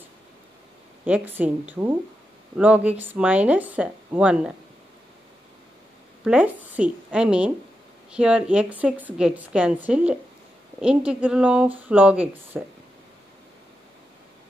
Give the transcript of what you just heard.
X into log x minus 1 plus c. I mean, here x x gets cancelled, integral of log x.